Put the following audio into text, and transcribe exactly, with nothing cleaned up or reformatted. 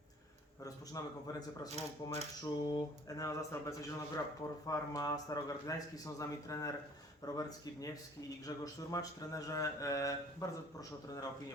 Rozpoczynamy konferencję prasową po meczu Enea Zastal B C Zielona Góra Polpharma Starogard Gdański. Są z nami trener Robert Skibniewski i Grzegorz Surmacz. Trenerze, e, bardzo proszę o trenera opinię.